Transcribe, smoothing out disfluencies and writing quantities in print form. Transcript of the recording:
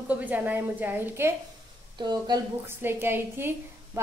को भी जाना है मुझे आहिल के, तो कल बुक्स लेके आई थी।